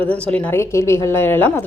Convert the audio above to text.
சொல்லி நிறைய கேள்விகள் எல்லாம்.